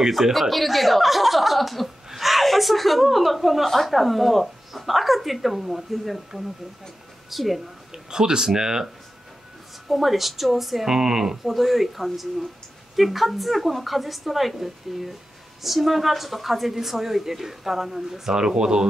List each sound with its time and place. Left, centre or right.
0.1 s speech: centre
7.9 s speech: right
9.8 s speech: centre
10.9 s a woman's voice: centre
11.5 s a woman's voice: centre
18.3 s speech: right